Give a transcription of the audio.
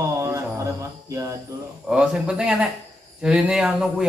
Arep Mas Biado. Oh, sing penting enek jarine anu kuwi.